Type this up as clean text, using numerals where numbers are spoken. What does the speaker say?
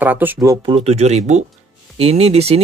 127.000. Ini di sini